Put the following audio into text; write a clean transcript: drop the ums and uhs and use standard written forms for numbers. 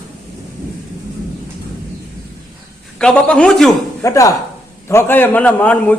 કા બાપા, શું થયું? બેટા, ધોકાએ મને માન મૂકી.